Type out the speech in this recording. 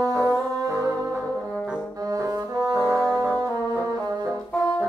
(no speech)